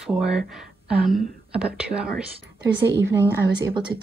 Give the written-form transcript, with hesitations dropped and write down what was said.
For about 2 hours. Thursday evening, I was able to